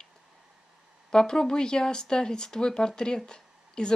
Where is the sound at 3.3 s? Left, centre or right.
Left.